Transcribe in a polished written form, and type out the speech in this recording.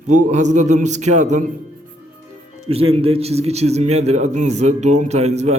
Bu hazırladığımız kağıdın üzerinde çizgi çizdiğim yerlere adınızı, doğum tarihinizi ve